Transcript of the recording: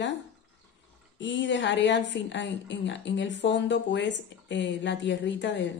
Y dejaré al fin, en el fondo pues la tierrita